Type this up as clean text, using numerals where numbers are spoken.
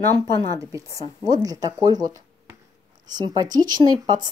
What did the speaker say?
Нам понадобится вот для такой вот симпатичной